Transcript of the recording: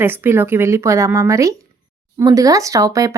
రెసిపీలోకి వెళ్ళిపోదామా మరి? ముందుగా స్టవ్ పై